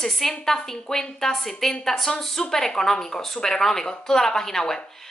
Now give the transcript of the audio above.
60, 50, 70, son súper económicos, súper económicos, toda la página web.